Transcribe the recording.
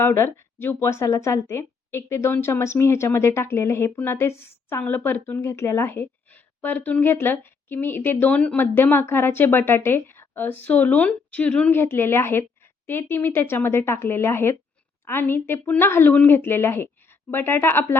Powder जी उपवासाला चालते, 1 ते 2 चमच मी ह्याच्यामध्ये टाकलेले आहे. पुन्हा ते चांगलं परतून घेतलेलं आहे. परतून घेतलं की मी इथे 2 मध्यम आकाराचे बटाटे सोलून चिरून घेतलेले आहेत, ते मी त्याच्यामध्ये टाकलेले आहेत आणि ते पुन्हा हलवून घेतलेले आहे. बटाटा आपला.